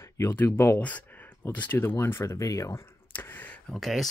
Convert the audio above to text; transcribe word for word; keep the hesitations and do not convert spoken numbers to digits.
You'll do both. We'll just do the one for the video. Okay, so.